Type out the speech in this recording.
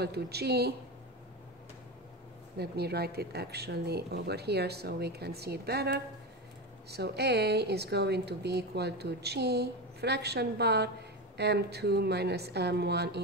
To G. Let me write it actually over here so we can see it better. So A is going to be equal to G fraction bar M2 minus M1.